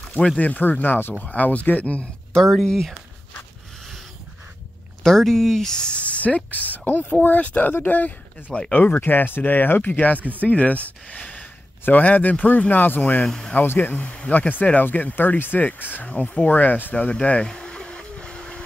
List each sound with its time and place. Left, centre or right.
0.4 s speech: left
1.2 s speech: left
2.3 s speech: centre
5.0 s speech: centre; by 10.1 s left
10.1 s speech: right
10.4 s speech: left
13.2 s speech: centre
13.6 s speech: left
16.9 s a sound: left